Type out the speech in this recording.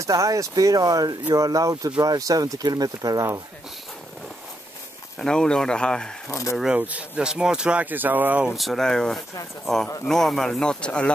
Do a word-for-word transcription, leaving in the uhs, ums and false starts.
The highest speed are you're allowed to drive seventy kilometers per hour. And only on the high, on the roads. The small truck is our own, so they are, are normal, not allowed.